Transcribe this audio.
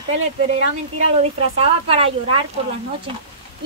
Pero era mentira, lo disfrazaba para llorar por las noches.